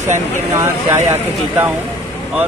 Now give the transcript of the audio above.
हुसैन के यहाँ चाय आके पीता हूँ और।